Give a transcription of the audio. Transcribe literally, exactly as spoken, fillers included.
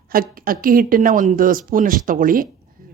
ಅಕ್ಕಿ ಅಕ್ಕಿ ಹಿಟ್ಟನ್ನು ಒಂದು ಸ್ಪೂನಷ್ಟು ತೊಗೊಳ್ಳಿ.